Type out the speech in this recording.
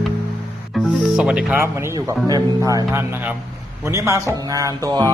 สวัสดีครับ วันนี้อยู่กับเอ็มถ่ายท่านนะครับ วันนี้มาส่งงานตัว